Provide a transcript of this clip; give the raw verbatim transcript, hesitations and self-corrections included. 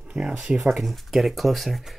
Here, I'll see if I can get it closer.